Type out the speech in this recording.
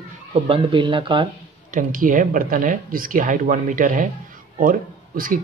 वो बंद बेलनाकार टंकी है, बर्तन है, जिसकी हाइट 1 मीटर है और उसकी।